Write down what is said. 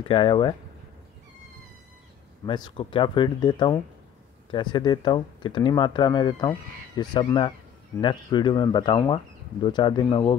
के आया हुआ है। मैं इसको क्या फीड देता हूँ, कैसे देता हूँ, कितनी मात्रा में देता हूँ, ये सब मैं नेक्स्ट वीडियो में बताऊँगा। 2-4 दिन में वो।